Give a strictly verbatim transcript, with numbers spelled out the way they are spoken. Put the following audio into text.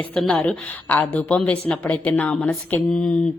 వేస్తున్నారు. ఆ ధూపం వేసినప్పుడైతే నా మనసుకి ఎంత.